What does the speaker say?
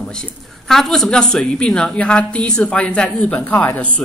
么写？它为什么叫水俣病呢？因为它第一次发现在日本靠海的水。